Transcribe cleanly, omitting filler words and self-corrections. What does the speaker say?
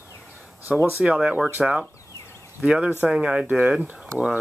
So we'll see how that works out. The other thing I did was